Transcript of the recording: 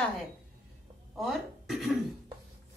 है। और।